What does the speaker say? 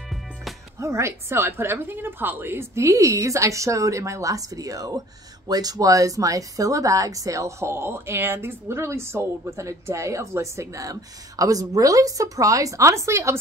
All right, so I put everything into polys. These I showed in my last video, which was my fill a bag sale haul, and these literally sold within a day of listing them. I was really surprised. Honestly, I was